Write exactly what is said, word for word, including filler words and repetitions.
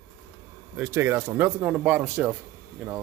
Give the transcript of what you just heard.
Let's check it out. So nothing on the bottom shelf, you know.